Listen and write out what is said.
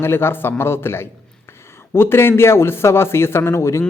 വാങ്ങലുകാർ സമ്മർദ്ദത്തിലായി. ഉത്തരേന്ത്യ ഉത്സവ സീസണിന്.